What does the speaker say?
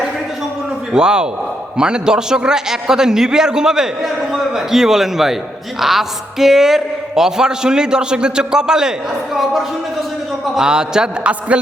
তো সম্পূর্ণ free. Wow, মানে দর্শকরা এক কথা নিবে আর ঘুমাবে। আর ঘুমাবে ভাই। কি বলেন ভাই, আজকের অফার শুনলেই দর্শকদের চোখ কপালে। আজকে অফার শুনলে দর্শকের চোখ কপালে। আচ্ছা, আজকে।